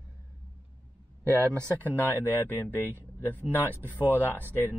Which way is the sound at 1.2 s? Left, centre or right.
Right.